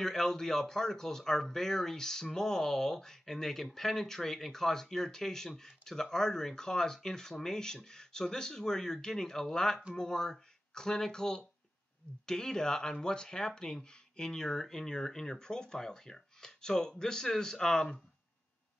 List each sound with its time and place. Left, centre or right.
0.0 s speech: centre